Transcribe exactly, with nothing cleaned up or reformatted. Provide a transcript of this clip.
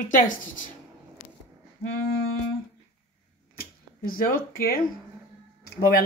Test it. Mm, it's okay, but we are.